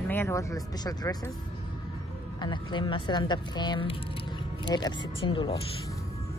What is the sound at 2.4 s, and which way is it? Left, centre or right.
Speech, centre.